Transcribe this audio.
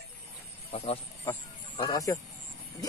Awas, awas, awas, awas, awas ya.